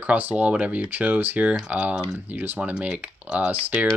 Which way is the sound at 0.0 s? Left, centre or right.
Right.